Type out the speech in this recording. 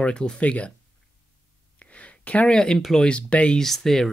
Figure. Carrier employs Bayes' theorem.